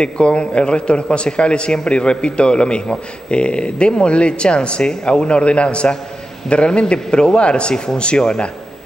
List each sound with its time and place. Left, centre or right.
0.0 s a man's voice: left